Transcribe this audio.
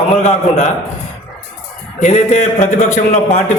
అమలు కాకుండా ఏదైతే ప్రతిపక్షంలో పార్టీ.